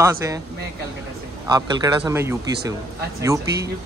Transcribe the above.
कहाँ से हैं? मैं कलकत्ता से। आप कलकत्ता से, मैं यूपी से हूँ। अच्छा, यूपी।